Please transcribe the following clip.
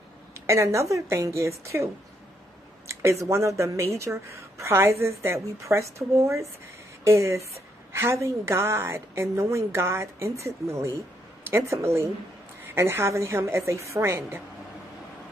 And another thing is too, is one of the major prizes that we press towards is having God and knowing God intimately, and having him as a friend.